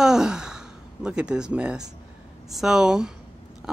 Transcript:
Look at this mess. So